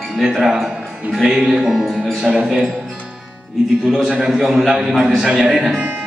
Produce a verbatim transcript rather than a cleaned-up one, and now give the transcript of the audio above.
Letra increíble, como él sabe hacer, y tituló esa canción Lágrimas de Sal y Arena.